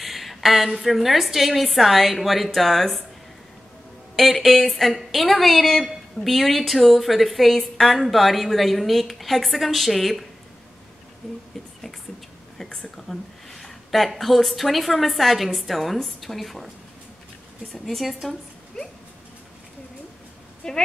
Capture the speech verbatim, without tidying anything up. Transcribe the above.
And from Nurse Jamie's side, what it does, it is an innovative beauty tool for the face and body with a unique hexagon shape. It's hexagon. Hexagon that holds twenty-four massaging stones. twenty-four. Is it, do you see the stones? They're